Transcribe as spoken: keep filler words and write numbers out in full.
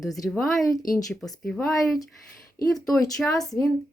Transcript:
Дозрівають, інші поспівають. І в той час він